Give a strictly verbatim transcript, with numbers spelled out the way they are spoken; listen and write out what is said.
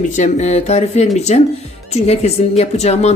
E, tarif vermeyeceğim. Çünkü herkesin yapacağı mantı.